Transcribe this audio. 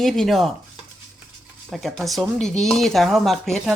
พี่น้อง แล้วก็ผสมดีๆ ถ้าเฮามักเผ็ดเฮา